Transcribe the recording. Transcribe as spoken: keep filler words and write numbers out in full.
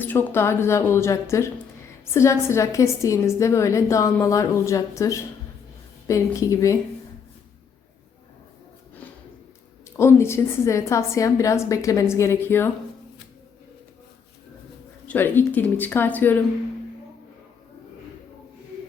Çok daha güzel olacaktır. Sıcak sıcak kestiğinizde böyle dağılmalar olacaktır. Benimki gibi. Onun için sizlere tavsiyem biraz beklemeniz gerekiyor. Şöyle ilk dilimi çıkartıyorum.